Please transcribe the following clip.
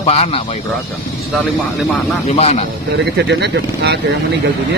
Berapa anak, Pak, itu? Berada. Sekitar lima anak. Lima anak. Dari kejadiannya ada yang meninggal dunia.